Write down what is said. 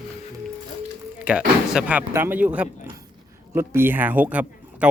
กะสภาพตามอายุครับ รถปี56ครับ